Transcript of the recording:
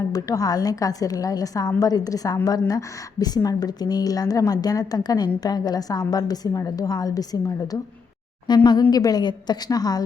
ಆಗಿಬಿಟ್ಟು ಹಾಲನ್ನೇ ಕಾಸಿರಲ್ಲ. ಇಲ್ಲ ಸಾಂಬಾರು ಇದ್ದರೆ ಸಾಂಬಾರನ್ನ ಬಿಸಿ ಮಾಡಿಬಿಡ್ತೀನಿ, ಇಲ್ಲಾಂದರೆ ಮಧ್ಯಾಹ್ನದ ತನಕ ನೆನಪೇ ಆಗಲ್ಲ ಸಾಂಬಾರು ಬಿಸಿ ಮಾಡೋದು, ಹಾಲು ಬಿಸಿ ಮಾಡೋದು. ನನ್ನ ಮಗನಿಗೆ ಬೆಳಗ್ಗೆ ಎದ್ದ ತಕ್ಷಣ ಹಾಲು.